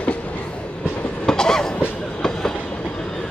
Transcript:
(no speech)